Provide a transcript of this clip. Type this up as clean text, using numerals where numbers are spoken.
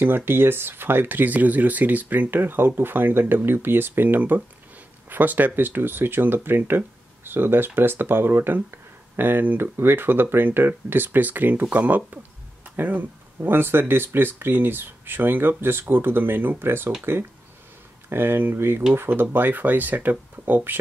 TS5300 series printer, how to find the WPS pin number. First step is to switch on the printer. So that's press the power button and wait for the printer display screen to come up. And once the display screen is showing up, just go to the menu, press OK, and we go for the Wi-Fi setup option.